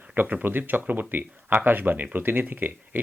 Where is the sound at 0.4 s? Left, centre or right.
Right.